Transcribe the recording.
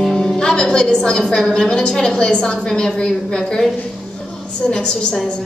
I haven't played this song in forever, but I'm going to try to play a song from every record. It's an exercise.